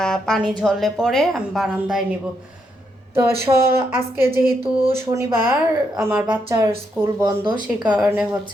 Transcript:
পানি ঝরলে পরে আমি বারান্দায় নিব। তো আজকে যেহেতু শনিবার, আমার বাচ্চার স্কুল বন্ধ, সেই কারণে হচ্ছে।